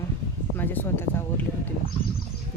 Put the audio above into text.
माझे स्वतःच आवरले होते.